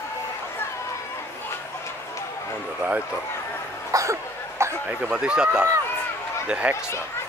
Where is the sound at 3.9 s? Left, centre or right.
Right.